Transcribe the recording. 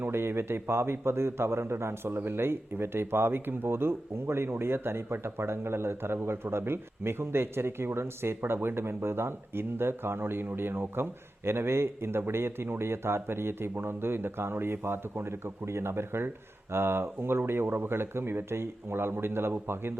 இவற்றை பாவிப்பது தவறென்று நான் சொல்லவில்லை. இவற்றை பாவிக்கும் போது உங்களினுடைய தனிப்பட்ட படங்கள் அல்லது தரவுகள் தொடர்பில் மிகுந்த எச்சரிக்கையுடன் செயற்பட வேண்டும் என்பதுதான் இந்த காணொளியினுடைய நோக்கம். எனவே இந்த விடயத்தினுடைய தாற்பரியத்தை உணர்ந்து இந்த காணொளியை பார்த்து கொண்டிருக்கக்கூடிய நபர்கள் உங்களுடைய உறவுகளுக்கும் இவற்றை உங்களால் முடிந்தளவு பகிர்ந்து